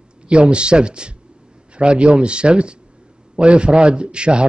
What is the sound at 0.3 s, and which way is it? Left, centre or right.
Speech, right.